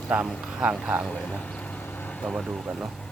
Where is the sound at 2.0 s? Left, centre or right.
Left.